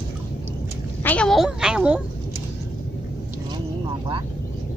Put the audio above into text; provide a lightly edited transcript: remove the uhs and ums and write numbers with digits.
Hái cái muống, hái cái muống. Muống ngon quá.